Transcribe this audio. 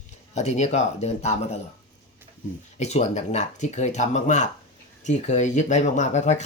แล้วทีนี้ก็เดินตามมาตลอด ไอ้ส่วนหนักๆที่เคยทำมากๆ ที่เคยยึดไว้มากๆค่อยๆ